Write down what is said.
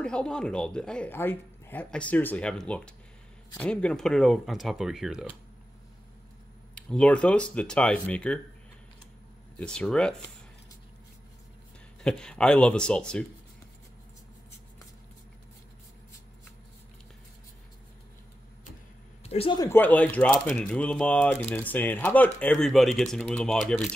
Held on at all. I seriously haven't looked. I am going to put it over on top over here, though. Lorthos, the Tide Maker. Isareth. I love Assault Suit. There's nothing quite like dropping an Ulamog and then saying, how about everybody gets an Ulamog every